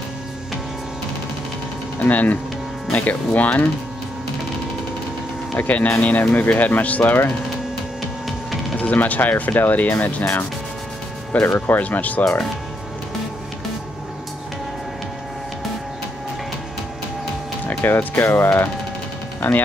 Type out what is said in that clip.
And then make it 1. Okay, now Nina, move your head much slower. This is a much higher fidelity image now, but it records much slower. Okay, let's go on the